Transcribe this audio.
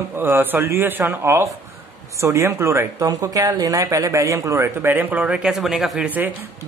Solution of sodium chloride. तो हमको क्या लेना है पहले? Barium chloride. तो बेरियम क्लोराइड कैसे बनेगा? फिर से।